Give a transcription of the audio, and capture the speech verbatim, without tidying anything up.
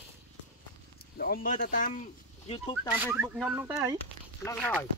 លោកអ៊ំមើលទៅតាម YouTube តាម Facebook ខ្ញុំនោះទេអី ហ្នឹងហើយ។